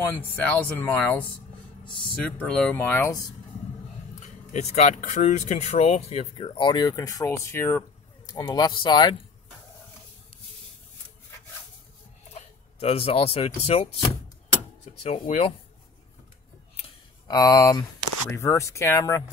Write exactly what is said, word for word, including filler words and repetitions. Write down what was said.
one thousand miles, super low miles. It's got cruise control. You have your audio controls here on the left side. Does also tilt. It's a tilt wheel. Um, reverse camera.